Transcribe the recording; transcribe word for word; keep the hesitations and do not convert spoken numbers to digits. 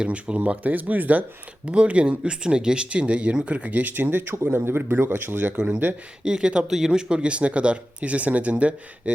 Girmiş bulunmaktayız. Bu yüzden bu bölgenin üstüne geçtiğinde, yirmi kırkı geçtiğinde çok önemli bir blok açılacak önünde. İlk etapta yirmi üç bölgesine kadar hisse senedinde